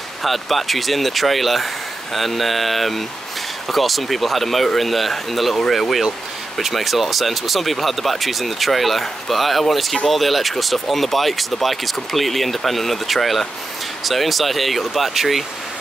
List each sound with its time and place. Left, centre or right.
0.2 s speech: centre